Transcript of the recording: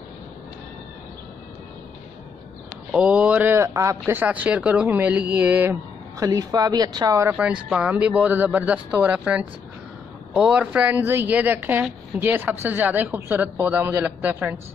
और आपके साथ शेयर करूँ हिमेली, ये खलीफा भी अच्छा हो रहा है फ्रेंड्स, पाम भी बहुत ज़बरदस्त हो रहा है फ्रेंड्स। और फ्रेंड्स ये देखें, ये सबसे ज़्यादा ही खूबसूरत पौधा मुझे लगता है फ्रेंड्स।